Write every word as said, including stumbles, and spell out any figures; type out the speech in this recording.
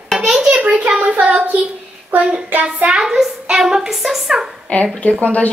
Entendi, porque a mãe falou que quando casados é uma pessoa só. É, porque quando a gente